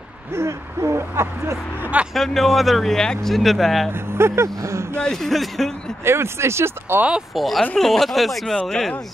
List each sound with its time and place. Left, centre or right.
0.3 s a sound: right
2.1 s speech: centre
3.9 s speech: right
5.0 s speech: centre
6.0 s a sound: right
7.0 s speech: centre
7.3 s speech: centre